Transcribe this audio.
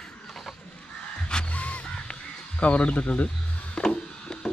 Cover എടുത്തിട്ടുണ്ട്.